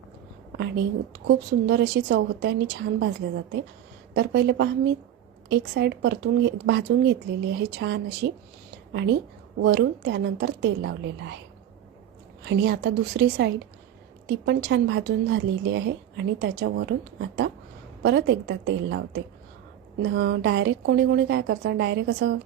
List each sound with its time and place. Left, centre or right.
0.5 s a woman's voice: right
4.1 s a woman's voice: right
12.5 s a woman's voice: right